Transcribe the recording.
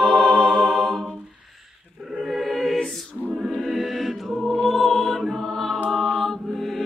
Reisque dona.